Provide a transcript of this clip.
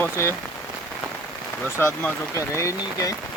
છે. વરસાદમાં જો કે રહે નહીં ક્યાંય.